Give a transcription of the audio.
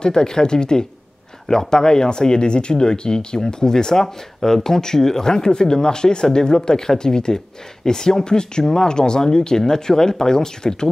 Ta créativité. Alors pareil, hein, ça, il y a des études qui ont prouvé ça. Rien que le fait de marcher, ça développe ta créativité. Et si en plus tu marches dans un lieu qui est naturel, par exemple si tu fais le tour